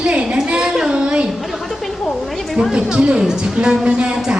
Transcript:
เหร่แน่ๆเลย เดี๋ยวเขาจะเป็นหงส์นะอย่าไป ลูกเป็ดขี้เหร่ชักเริ่มไม่แน่ใจ